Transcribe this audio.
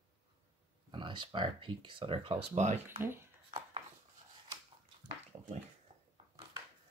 And Icespire Peak, so they're close by. Okay. Lovely.